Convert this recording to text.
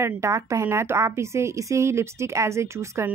Dark पहनना है तो आप इसे ही lipstick as a choose करना।